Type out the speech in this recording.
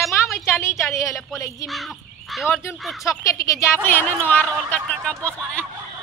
ମା, ମୁଇଁ ଚାଲି ଚାଲି ହେଲେ ପଲେଇ ଯିମି ନ। ଏ ଅର୍ଜୁନପୁର ଛକ୍କେ ଟିକେ ଯାସି ହେନେ ନ, ଆର୍ ଅଲଗା କାଁ କାଁ ବସ୍ ମାନେ।